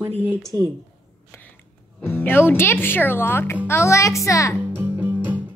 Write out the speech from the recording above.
2018. No dip, Sherlock. Alexa.